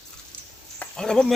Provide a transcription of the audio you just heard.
Abo.